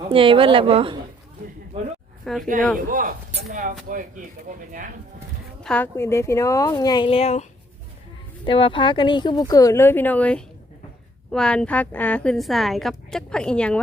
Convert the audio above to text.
ใหญ่เบิดแล้วบ่ พี่น้อง ผักนี่เด้พี่น้องใหญ่แล้ว แต่ว่าผักอันนี้คือบ่เกิดเลยพี่น้องเอ้ย หวานผักขึ้นสายกับจักผักอีหยังวะ